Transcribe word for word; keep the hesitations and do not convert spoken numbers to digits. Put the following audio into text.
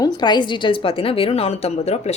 Price details பார்த்தீங்கன்னா வெறும் நானூற்றம்பது ரூபா ப்ளஸ்.